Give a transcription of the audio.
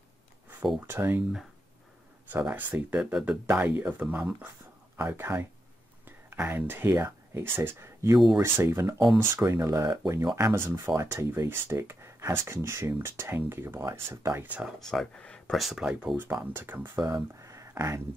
14. So that's the day of the month, okay. And here it says you will receive an on-screen alert when your Amazon Fire TV Stick has consumed 10 gigabytes of data. So press the play pause button to confirm, and